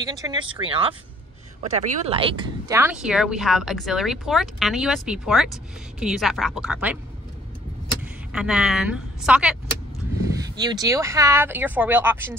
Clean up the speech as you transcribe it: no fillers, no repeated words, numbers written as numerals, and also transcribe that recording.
You can turn your screen off, whatever you would like. Down here, we have auxiliary port and a USB port. You can use that for Apple CarPlay. And then socket. You do have your four-wheel options.